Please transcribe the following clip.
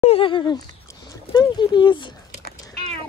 Here. Hey, kitties.